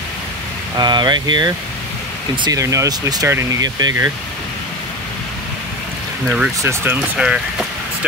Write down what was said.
Right here, you can see they're noticeably starting to get bigger. And their root systems are